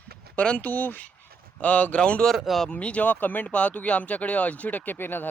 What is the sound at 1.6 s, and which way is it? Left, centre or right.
Speech, left.